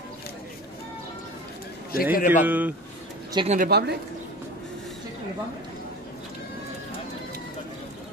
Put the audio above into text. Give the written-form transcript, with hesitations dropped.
Thank you. Chicken Republic? Chicken Republic?